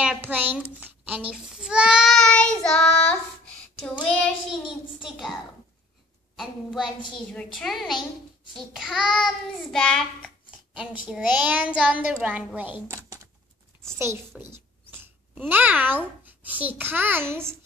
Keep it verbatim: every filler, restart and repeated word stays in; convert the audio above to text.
Airplane and he flies off to where she needs to go. And when she's returning, she comes back and she lands on the runway safely. Now she comes.